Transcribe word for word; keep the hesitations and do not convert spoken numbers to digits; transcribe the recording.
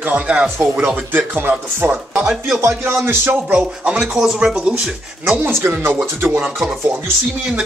On asshole with all the dick coming out the front. I feel if I get on this show, bro, I'm gonna cause a revolution. No one's gonna know what to do when I'm coming for 'em. You see me in the